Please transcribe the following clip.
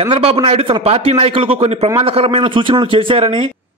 చంద్రబాబు నాయుడు తన పార్టీ నాయకులకు కొన్ని ప్రమాదకరమైన సూచనలు చేశారని,